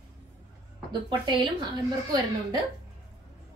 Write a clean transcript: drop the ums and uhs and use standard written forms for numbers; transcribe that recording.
ദുപ്പട്ടയിലും hand work വരുന്നുണ്ട്.